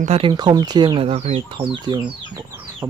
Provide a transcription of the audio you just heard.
ថារៀងធំជាងអ្នកនរគ្នាធំជាង។